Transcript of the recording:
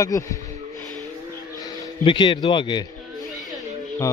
बिखेर दो आगे। हाँ।